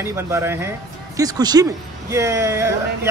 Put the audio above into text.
बनवा रहे हैं। किस खुशी में? ये।